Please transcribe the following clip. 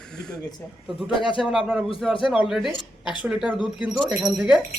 দুটো গেছে। তো দুটো গেছে মানে আপনারা বুঝতে পারছেন অলরেডি 100 লিটার দুধ কিন্তু এখান থেকে।